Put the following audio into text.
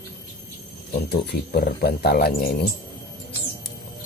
Untuk fiber bantalannya ini.